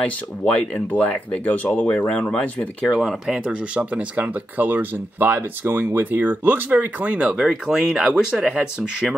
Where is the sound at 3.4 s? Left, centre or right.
Centre.